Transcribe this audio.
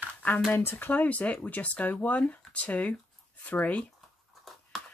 And then to close it, we just go 1, 2, 3.